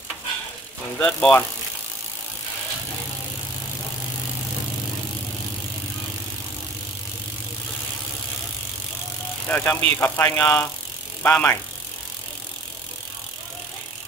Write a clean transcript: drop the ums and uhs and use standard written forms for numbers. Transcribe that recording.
Rất bòn. Sẽ là trang bị cặp phanh 3 mảnh.